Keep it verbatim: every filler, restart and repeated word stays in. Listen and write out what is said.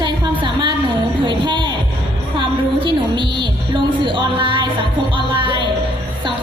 ใช้ความสามารถหนูเผยแพร่ความรู้ที่หนูมีลงสื่อออนไลน์ สังคมออนไลน์สัง